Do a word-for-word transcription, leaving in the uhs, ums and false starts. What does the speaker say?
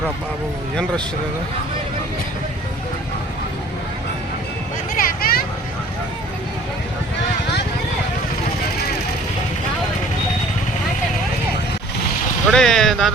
ಬಾಬು, ಏನು ರಶ್ ಇದೆ ಅದು. ನೋಡಿ ನಾನು.